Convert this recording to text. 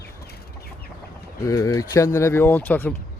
Kendine bir 10 takım.